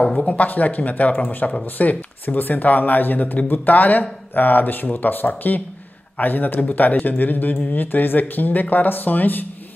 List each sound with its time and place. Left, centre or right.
0.2 s speech: left
1.8 s speech: left